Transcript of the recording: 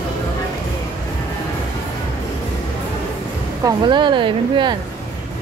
กล่องเบ้อเร่อเลยเพื่อนๆ